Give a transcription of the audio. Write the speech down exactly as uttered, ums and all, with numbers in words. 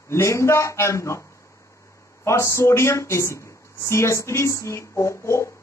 Lambda m naught for sodium acetate, C H three C O O.